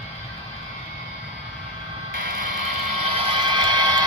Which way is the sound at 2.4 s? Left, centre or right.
Right.